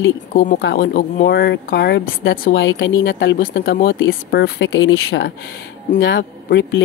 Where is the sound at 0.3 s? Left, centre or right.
Left.